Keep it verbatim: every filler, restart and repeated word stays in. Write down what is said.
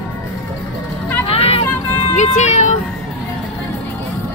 Hi. You too.